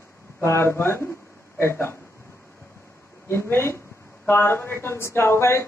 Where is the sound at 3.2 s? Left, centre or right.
Left.